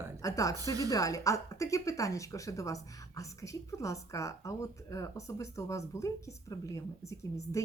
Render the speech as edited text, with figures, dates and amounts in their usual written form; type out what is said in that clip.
А так, все в ідеалі. А таке питаннячко ще до вас. А скажіть, будь ласка, а от особисто у вас були якісь проблеми з якимись?